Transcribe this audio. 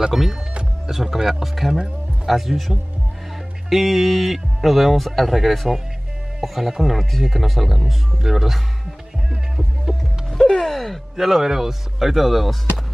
La comida es una comida off camera, as usual. Y nos vemos al regreso. Ojalá con la noticia de que no salgamos, de verdad. Ya lo veremos. Ahorita nos vemos.